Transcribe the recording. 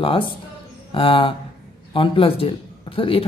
Plus one plus del, অর্থাৎ এটা।